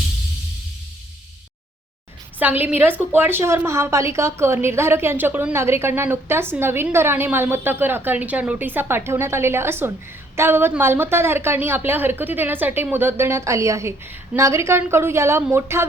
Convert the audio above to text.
सांगली मिरज कुपवाड शहर महापालिका कर निर्धारक यांच्याकडून नागरिकांना नुकत्याच नवीन दराने मालमत्ता कर आकारणीच्या नोटिसा पाठवण्यात आलेल्या असून त्याबाबत मालमत्ताधारकांनी आपल्या हरकती देण्यासाठी मुदत देण्यात आली आहे. नागरिकांकडून याला मोठा